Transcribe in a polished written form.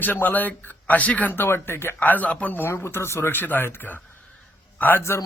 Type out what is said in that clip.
मला एक अशी खंत वाटते की आज आपण भूमिपुत्र सुरक्षित आहेत का? आज जर